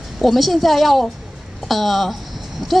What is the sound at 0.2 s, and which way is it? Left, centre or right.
A woman's voice, centre.